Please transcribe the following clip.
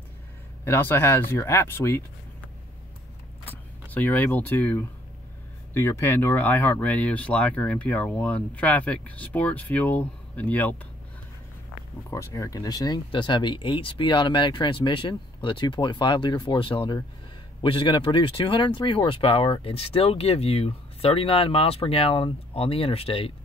It also has your app suite, so you're able to do your Pandora, iHeartRadio, Slacker, NPR One, traffic, sports, fuel, and Yelp. Of course, air conditioning. It does have a 8-speed automatic transmission with a 2.5-liter 4-cylinder, which is going to produce 203 horsepower and still give you 39 miles per gallon on the interstate.